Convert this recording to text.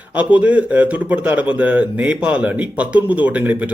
அப்போது துடுப்படுத்தாட வந்த நேபாள அணி 19 ஓட்டங்களை பெற்று.